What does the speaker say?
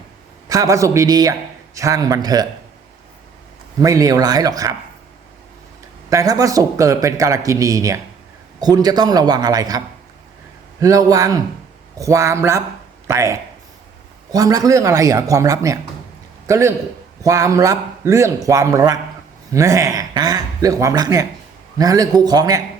ถ้าพระศุกร์ดีๆอ่ะช่างมันเถอะ ไม่เลวร้ายหรอกครับ แต่ถ้าพระศุกร์เกิดเป็นกาลกินีเนี่ย คุณจะต้องระวังอะไรครับ ระวังความลับแตก ความรักเรื่องอะไรเหรอความลับเนี่ย ก็เรื่องความลับเรื่องความรักแน่นะเรื่องความรักเนี่ยนะเรื่องคู่ครองเนี่ย